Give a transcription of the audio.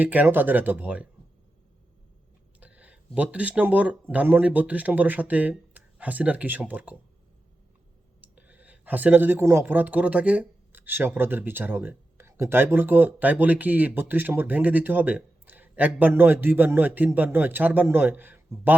কেন তাদের এত ভয়? 32 নম্বর ধানমন্ডি 32 নম্বরের সাথে হাসিনার কি সম্পর্ক? হাসিনা যদি কোনো অপরাধ করে থাকে সে অপরাধের বিচার হবে, কিন্তু তাই বলে কি 32 নম্বর ভেঙে দিতে হবে? একবার নয়, দুইবার নয়, তিনবার নয়, চারবার নয়,